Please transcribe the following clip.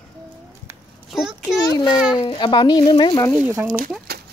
คุกกี้เลยเอาบราวนี่นู่นไหมบราวนี่อยู่ทางนู้นนะ